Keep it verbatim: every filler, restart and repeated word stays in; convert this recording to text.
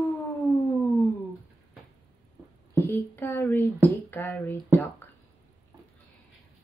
Hickory dickory dock.